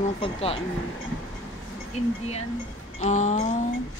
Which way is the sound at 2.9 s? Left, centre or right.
Left.